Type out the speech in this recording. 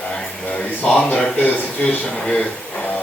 And ಈ song ರಡ್ಡ್ ಸಿಚುವೇಶನ್ಗೆ.